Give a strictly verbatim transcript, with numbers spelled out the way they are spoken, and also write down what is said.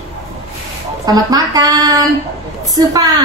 Selamat makan，吃饭。